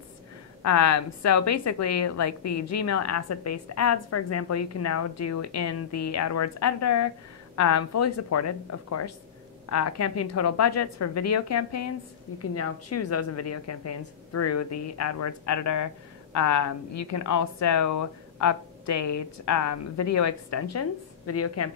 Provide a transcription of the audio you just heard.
So basically, like the Gmail asset-based ads, for example, you can now do in the AdWords editor, fully supported, of course. Campaign total budgets for video campaigns, you can now choose those in video campaigns through the AdWords editor. You can also update video extensions, video campaigns.